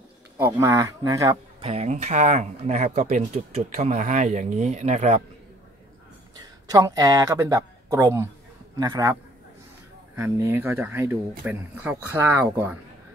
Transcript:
ออกมานะครับ แผงข้างนะครับ ก็เป็นจุดๆเข้ามาให้อย่างนี้นะครับ ช่องแอร์ก็เป็นแบบกลมนะครับ อันนี้ก็จะให้ดูเป็นคร่าวๆก่อน